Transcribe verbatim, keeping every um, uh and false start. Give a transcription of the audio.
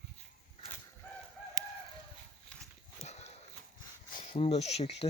Şunu da şu şekilde.